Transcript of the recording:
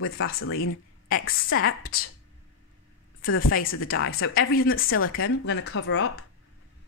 With Vaseline, except for the face of the die. So everything that's silicone, we're going to cover up.